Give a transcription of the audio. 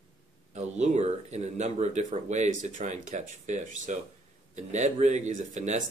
a lure in a number of different ways to try and catch fish. So the Ned rig is a finesse